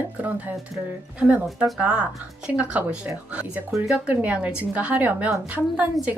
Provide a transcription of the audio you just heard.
그런 다이어트를 하면 어떨까 생각하고 있어요. 이제 골격근량을 증가하려면 탄단지가